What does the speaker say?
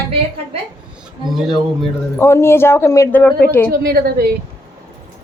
থাকবে। নিয়ে যাবো, মেরে দেবে। ও নিয়ে যাও, ওকে মেরে দেবে ওর পেটে। মেরে দেবে।